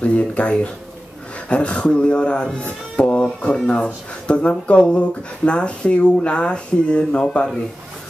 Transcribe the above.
Un gair. Er chwilio'r ardd bob cornel, doedd na'm golwg na lliw na llun o Bari.